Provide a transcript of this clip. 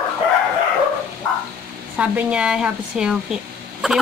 Sabi niya, helps heal.